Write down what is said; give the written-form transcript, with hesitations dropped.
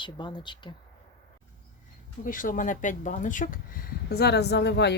Баночки. Вийшло в мене 5 баночок. Зараз заливаю.